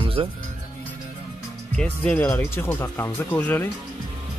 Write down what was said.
Keyin сиденья larga чехол taqqanmiz, кожа li.